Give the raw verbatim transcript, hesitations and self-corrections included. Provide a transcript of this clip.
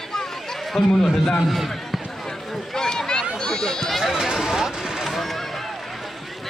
Hơn một nửa thời gian.